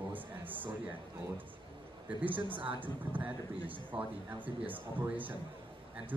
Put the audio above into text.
And Zodiac boat. The missions are to prepare the beach for the amphibious operation and to